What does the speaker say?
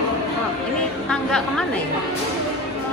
Oh, ini tangga kemana ini?